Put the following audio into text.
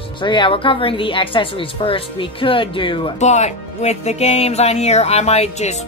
So yeah, we're covering the accessories first. We could do, but with the games on here, I might just